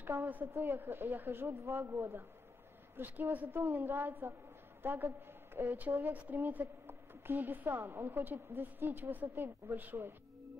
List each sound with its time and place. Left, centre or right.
0.0 s a woman's voice: right
3.0 s a woman's voice: right